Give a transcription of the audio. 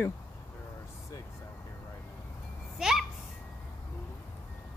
There are six out here right now. Six? Mm-hmm.